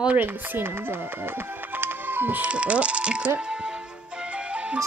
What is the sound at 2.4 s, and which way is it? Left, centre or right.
Speech, right.